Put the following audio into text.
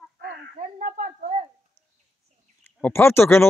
Парто кун.